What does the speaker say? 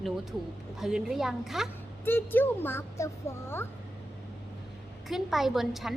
หนูถูพื้นหรือยังคะ Did you mop the floor? ขึ้นไปบนชั้น